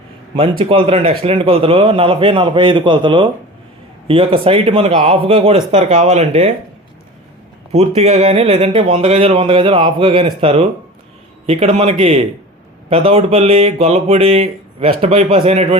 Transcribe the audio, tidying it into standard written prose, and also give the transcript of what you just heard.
మంచి కొలతలు అండి, ఎక్సలెంట్ కొలతలు, 40-45 కొలతలు. ఈ యొక్క సైట్ మనకు ఆఫ్గా కూడా ఇస్తారు కావాలంటే, పూర్తిగా కానీ లేదంటే 100 గజాలు 100 గజాలు ఆఫ్గా కానీ ఇస్తారు. ఇక్కడ మనకి పెదఅవుటపల్లి, గొల్లపూడి వెస్ట్ బైపాస్ అయినటువంటి.